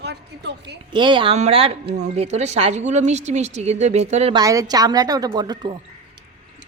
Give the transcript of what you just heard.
এই আমড়ার ভেতরের শ্বাসগুলো মিষ্টি মিষ্টি, কিন্তু ভেতরের বাইরের চামড়াটা ওটা বড্ড টক।